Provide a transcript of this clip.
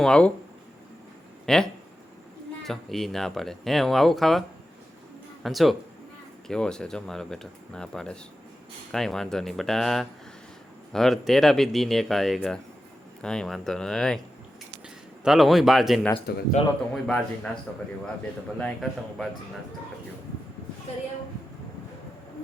હું આવું? હે, જો એ ના પાડે. હે, હું આવું ખાવા? હંસુ કેવો છે જો મારો બેટો, ના પાડે છે. કાંઈ વાંધો નહીં બટા, હર તેરા ભી દિન એક આએગા. કાંઈ વાંધો નહીં. ચાલો, હું બહાર જઈને નાસ્તો કરી. ચાલો તો હું બહાર જઈને નાસ્તો કરી. આ બે તો ભલા અહીં ખાતા, હું બહાર જઈને નાસ્તો કરી. કરી આવો.